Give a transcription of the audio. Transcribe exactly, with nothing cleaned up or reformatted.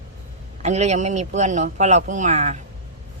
อันนี้เรายังไม่มีเพื่อนเนอะเพราะเราเพิ่งมา